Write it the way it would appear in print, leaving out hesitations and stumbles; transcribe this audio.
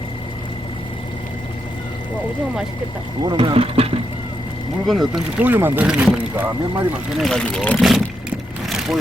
와, 오징어 맛있겠다. 이거는 그냥 물건이 어떤지 보여만 드리는 거니까 몇 마리만 꺼내가지고.